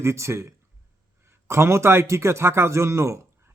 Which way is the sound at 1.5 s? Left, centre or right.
Right.